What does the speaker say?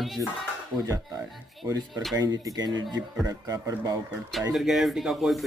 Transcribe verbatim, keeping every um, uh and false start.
हो जाता है और इस पर काइनेटिक एनर्जी का प्रभाव पड़ता है। इधर ग्रेविटी का कोई।